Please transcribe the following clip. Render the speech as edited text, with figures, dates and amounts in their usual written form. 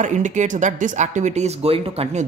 Indicates that this activity is going to continue.